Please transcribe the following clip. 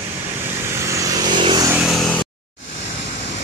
(no speech)